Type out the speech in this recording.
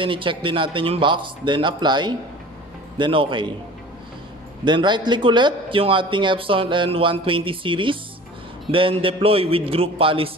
I-check din natin yung box, then apply, then okay. Then right click ulit yung ating Epson L120 series, then deploy with group policy.